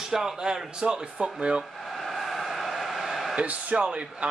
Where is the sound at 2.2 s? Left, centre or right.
Centre.